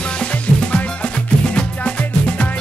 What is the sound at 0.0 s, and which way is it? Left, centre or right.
Music, left.